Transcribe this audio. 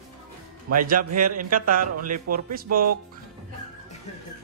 My job here in Qatar, only for Facebook.